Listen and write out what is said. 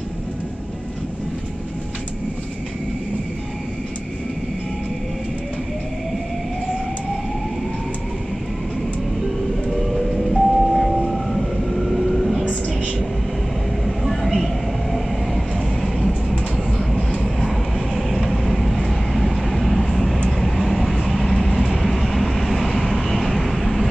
Next station, Ubi.